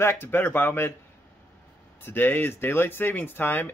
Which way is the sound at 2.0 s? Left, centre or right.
Left.